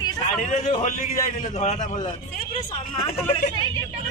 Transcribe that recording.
ଶାଢୀରେ ଯୋଉ ହୋଲିକି ଯାଇଥିଲେ, ଧଳାଟା ଭଲ ଲାଗୁଛି। ସେ ପୁରା ମାଙ୍କ ଭଳିଆ।